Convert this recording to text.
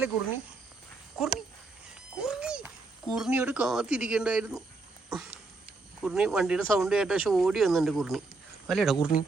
കുർണി കുർണി കുർണി കുർണി ഇവിടെ കാത്തിരിക്കണ്ടായിരുന്നു. കുർണി വണ്ടിയുടെ സൗണ്ട് കേട്ട ഓടി വന്നിട്ടുണ്ട് കുർണി. അല്ലേടാ കുർണി?